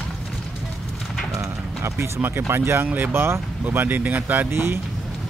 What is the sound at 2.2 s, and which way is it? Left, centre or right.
Speech, right.